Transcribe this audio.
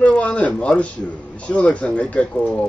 れはね、ある種塩崎さんが一回こう。